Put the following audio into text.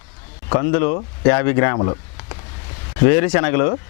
కందులు 50 గ్రాములు, వేరుశనగలు.